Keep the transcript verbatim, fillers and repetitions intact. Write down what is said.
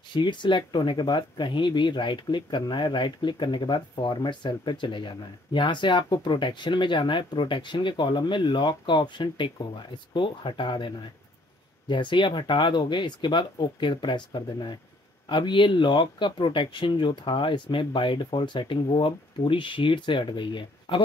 Sheet select होने के बाद कहीं भी राइट क्लिक करना है। राइट क्लिक करने के बाद फॉर्मेट सेल पे चले जाना है। यहाँ से आपको प्रोटेक्शन में जाना है। प्रोटेक्शन के कॉलम में लॉक का ऑप्शन टिक होगा, इसको हटा देना है। जैसे ही आप हटा दोगे इसके बाद ओके प्रेस कर देना है। अब ये लॉक का प्रोटेक्शन जो था इसमें by default setting, वो अब पूरी शीट से हट गई है। अब।